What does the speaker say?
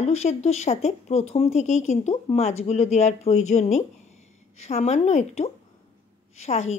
আলু সেদ্ধর সাথে প্রথম থেকেই কিন্তু মাছগুলো দেওয়ার প্রয়োজন নেই, সামান্য একটু শাহি।